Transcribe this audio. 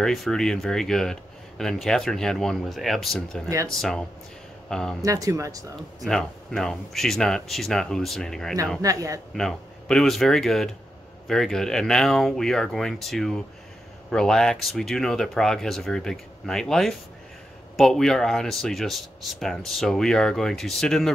Very fruity and very good. And then Catherine had one with absinthe in it. Yep. So, not too much though. So. No, she's not hallucinating right now. No, not yet. No, but it was very good, very good. And now we are going to relax. We do know that Prague has a very big nightlife, but we are honestly just spent. So we are going to sit in the